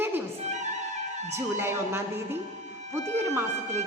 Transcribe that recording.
ദിവസം ജൂലൈ 1-ാം തീയതി പുതിയൊരു മാസത്തിലേക്ക്.